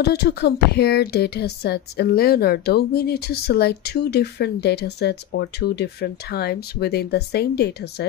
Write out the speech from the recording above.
Order to compare datasets in Leonardo, we need to select two different datasets or two different times within the same dataset.